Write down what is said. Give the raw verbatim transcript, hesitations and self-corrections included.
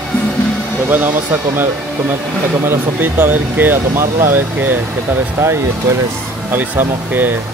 Pues bueno, vamos a comer, comer, a comer la sopita, a ver qué, a tomarla, a ver qué, qué tal está y después les avisamos que.